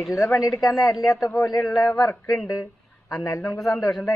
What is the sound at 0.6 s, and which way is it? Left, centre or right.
A man's voice, left.